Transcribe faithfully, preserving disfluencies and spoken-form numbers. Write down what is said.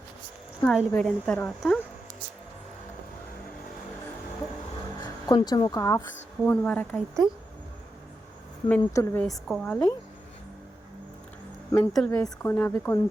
Oil వేడైన తర్వాత కొంచెం ఒక హాఫ్ స్పూన్ వరకు అయితే మెంతులు వేసుకోవాలి. మెంతులు వేసుకొని అవి కొంచెం.